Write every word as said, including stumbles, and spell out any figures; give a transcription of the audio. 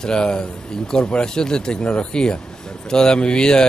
Incorporación de tecnología. Perfecto. Toda mi vida.